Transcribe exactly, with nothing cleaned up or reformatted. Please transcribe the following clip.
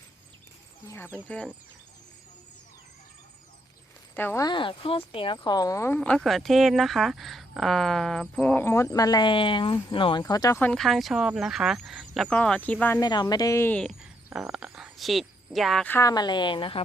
นี่ค่ะเพื่อนๆ แต่ว่าข้อเสียของมะเขือเทศนะคะ พวกมดแมลงหนอนเขาจะค่อนข้างชอบนะคะ แล้วก็ที่บ้านแม่เราไม่ได้ ฉีดยาฆ่าแมลงนะคะ